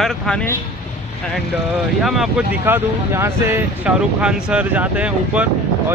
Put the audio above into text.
थाने। And या मैं आपको दिखा दूँ, यहाँ से शाहरुख खान सर जाते हैं ऊपर और।